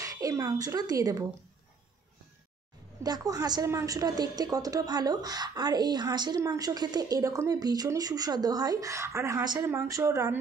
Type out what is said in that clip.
এই মাংসটা দিয়ে দেবো। দেখো হাঁসের মাংসটা দেখতে কতটা ভালো, আর এই হাঁসের মাংস খেতে এরকমই ভীষণই সুস্বাদু হয়। আর হাঁসের মাংস রান্না।